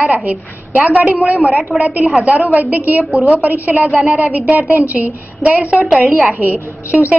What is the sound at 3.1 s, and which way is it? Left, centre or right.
Speech, right.